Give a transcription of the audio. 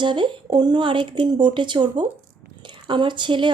যাবে, অন্য আরেক দিন বোটে চড়বো। আমার ছেলে।